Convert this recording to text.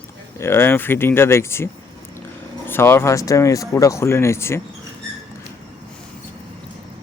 এবার আমি ফিটিংটা দেখছি। সবার ফার্স্টে আমি স্ক্রুটা খুলে নিচ্ছি।